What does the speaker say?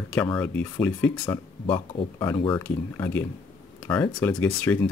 Camera will be fully fixed and back up and working again. Alright, so let's get straight into